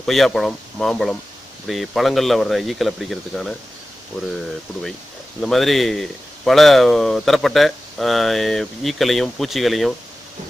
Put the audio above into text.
கொய்யாப்பழம், மாம்பழம் இப்படி பழங்களில் வர்ற ஈக்களை பிடிக்கிறதுக்கான ஒரு குடுவை. இந்த மாதிரி பல தரப்பட்ட ஈக்களையும் பூச்சிகளையும்.